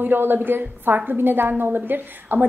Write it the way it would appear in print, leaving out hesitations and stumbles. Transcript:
Olabilir, farklı bir nedenle olabilir ama